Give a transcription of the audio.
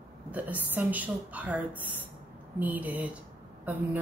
The essential parts needed of